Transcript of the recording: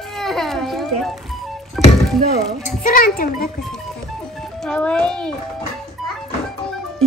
どう？ソランちゃんも抱っこして。かわいい。